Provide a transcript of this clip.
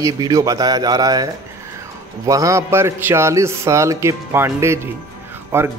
ये वीडियो बताया जा रहा है। वहाँ पर 40 साल के पांडे जी और।